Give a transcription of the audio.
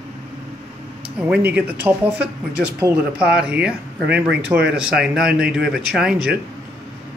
And when you get the top off it, we've just pulled it apart here, remembering Toyota say no need to ever change it.